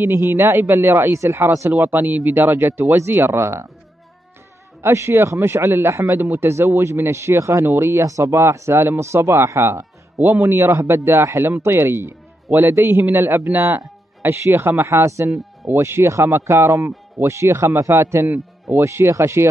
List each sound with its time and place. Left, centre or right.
0.0 s speech: right
1.7 s speech: right
3.3 s speech: right
4.8 s speech: right